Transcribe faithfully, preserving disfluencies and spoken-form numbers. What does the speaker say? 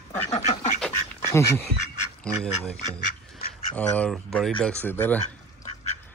ये देखें, और बड़ी डक्स इधर है।